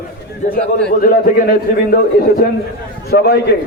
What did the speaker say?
যে সকল উপজেলা থেকে নেতৃবৃন্দ এসেছেন সবাইকে।